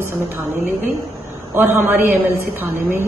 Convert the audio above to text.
हमें थाने ले गई और हमारी एमएलसी थाने में ही।